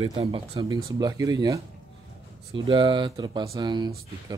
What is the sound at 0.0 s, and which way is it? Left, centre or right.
Speech, right.